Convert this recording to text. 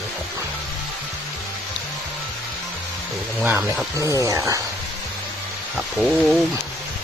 ตัวงามๆ เลยครับ เนี่ย ครับผม